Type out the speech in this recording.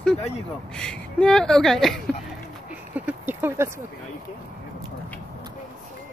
There you go. Yeah, okay. Yo, that's what. Now you can.